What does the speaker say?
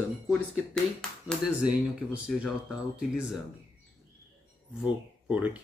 Cores que tem no desenho que você já está utilizando. Vou pôr aqui.